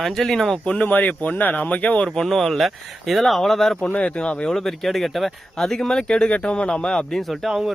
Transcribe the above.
அஞ்சலி நம்ம பொண்ணு மாதிரி பொண்ணா, நமக்கே ஒரு பொண்ணும் இல்லை, இதெல்லாம் அவ்வளோ வேற பொண்ணு ஏற்றுக்கலாம், அவள் எவ்வளோ பேர் கேடு கெட்டவ, அதுக்கு மேலே கேடு கெட்டவமா நாம அப்படின்னு சொல்லிட்டு அவங்க.